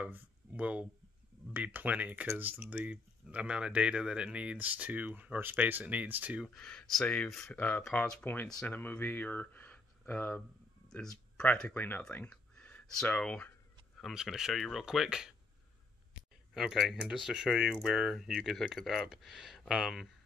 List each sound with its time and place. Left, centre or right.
0.0 s speech: right
6.5 s speech: centre
7.5 s speech: left
10.9 s a sound: centre
11.7 s speech: left
12.1 s a sound: left
13.1 s speech: centre
14.1 s speech: centre
16.5 s speech: centre